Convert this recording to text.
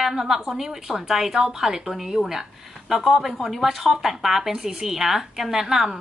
สำหรับคนที่สนใจเจ้า palette ตัวนี้อยู่เนี่ย แล้วก็เป็นคนที่ว่าชอบแต่งตาเป็นสีๆนะ แกมแนะนำ